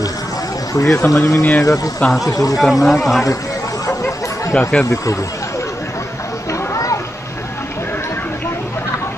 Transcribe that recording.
आपको ये समझ में नहीं आएगा कि कहाँ से शुरू करना है, कहाँ पे क्या क्या देखोगे।